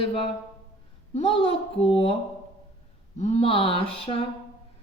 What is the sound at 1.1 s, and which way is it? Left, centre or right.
A woman's voice, left.